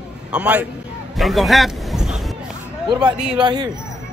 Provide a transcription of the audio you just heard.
I might. Ain't gonna happen. What about these right here?